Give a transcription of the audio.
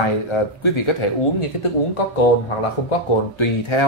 Quý vị có thể uống những cái thức uống có cồn hoặc là không có cồn tùy theo.